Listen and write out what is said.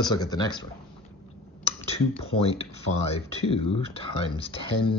Let's look at the next one. 2.52 times 10